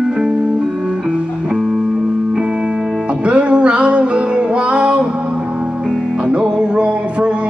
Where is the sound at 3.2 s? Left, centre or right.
Right.